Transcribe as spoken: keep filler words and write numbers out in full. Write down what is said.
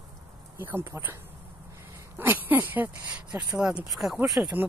И компот. Так что ладно, пускай кушает, а мы